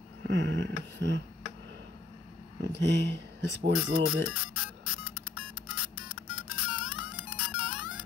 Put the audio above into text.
Alright, so, okay, this board is a little bit.